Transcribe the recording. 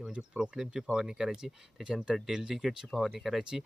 म्हणजे प्रोक्लेमची फवारणी करायची, त्याच्यानंतर डेलिगेटची फवारणी करायची.